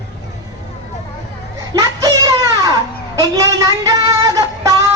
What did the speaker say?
நக்கீரா, என்னை நன்றாக.